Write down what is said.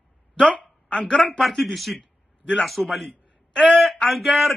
Donc, en grande partie du sud de la Somalie et en guerre.